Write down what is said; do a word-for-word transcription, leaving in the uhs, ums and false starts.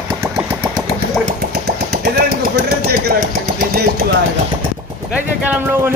इधर इनको footer check कर J to are का। तो गाइस ये कल हम लोगों ने।